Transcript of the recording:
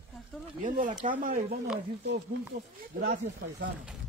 Viendo la cámara y vamos a decir todos juntos, gracias, paisanos.